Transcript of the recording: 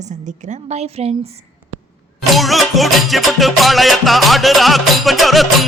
சந்திக்கிறேன். Bye friends. குழு குடிச்சு விட்டு பாளையத்த ஆடுறா கும்பஞ்சோர.